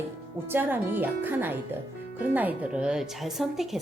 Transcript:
웃자람이 약한 아이들, 그런 아이들을 잘 선택해서.